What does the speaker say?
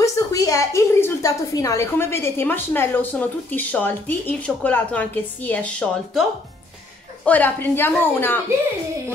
Questo qui è il risultato finale. Come vedete i marshmallow sono tutti sciolti, il cioccolato anche si è sciolto. Ora prendiamo una